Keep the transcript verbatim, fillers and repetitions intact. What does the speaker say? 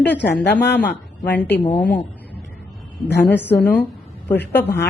చందమామ వంటి మోము, ధనుస్సును పుష్ప.